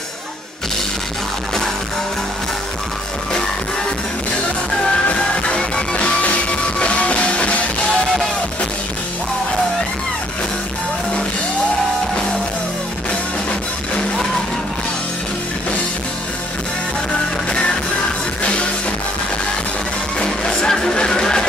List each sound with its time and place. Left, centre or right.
5.1 s music: centre
20.2 s music: centre